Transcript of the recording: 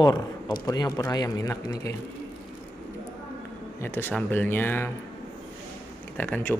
Opornya opor ayam enak ini kayak. Itu sambelnya. Kita akan coba.